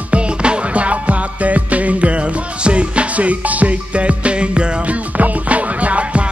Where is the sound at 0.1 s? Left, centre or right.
Right.